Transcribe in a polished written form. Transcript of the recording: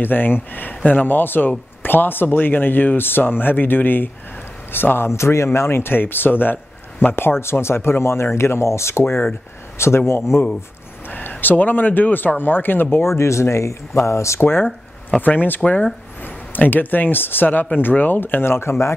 Anything. And I'm also possibly going to use some heavy duty 3M mounting tape so that my parts, once I put them on there and get them all squared, so they won't move. So what I'm going to do is start marking the board using a square, a framing square, and get things set up and drilled, and then I'll come back.